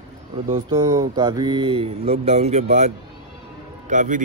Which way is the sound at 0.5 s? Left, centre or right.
Centre.